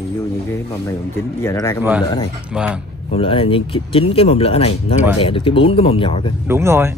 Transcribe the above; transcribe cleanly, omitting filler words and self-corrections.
Ví dụ như cái mầm này mầm chín, bây giờ nó ra cái mầm lỡ này. Vâng. Mầm lỡ này, nhưng chính cái mầm lỡ này nó lại đẻ được cái 4 cái mầm nhỏ cơ. Đúng rồi.